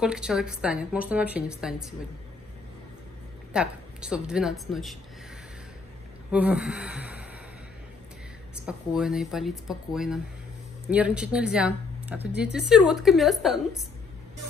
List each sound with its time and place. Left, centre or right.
0.0 s a woman's voice: centre
3.5 s a woman's voice: centre
6.3 s speech: centre
8.6 s a woman's voice: centre